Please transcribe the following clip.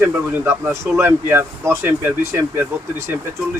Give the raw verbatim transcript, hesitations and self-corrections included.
Ampere পর্যন্ত আপনার ষোলো এম্পিয়ার, দশ এম্পিয়ার, বিশ এম্পিয়ার, বত্রিশ এম্পিয়ার, চল্লিশ।